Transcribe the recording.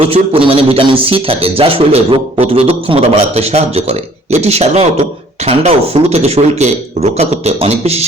প্রচুর পরিমাণে vitamin C থাকে, যা শরীরের রোগ প্রতিরোধক ক্ষমতা বাড়াতে সাহায্য করে। এটি সাধারণত ঠান্ডা ও ফ্লু থেকে শরীরকে রক্ষা করতে অনেক বেশি।